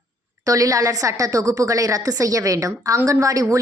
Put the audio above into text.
தொழிலாளர் சட்ட தொகுப்புகளை ரத்து செய்ய வேண்டும். அங்கன்வாடி.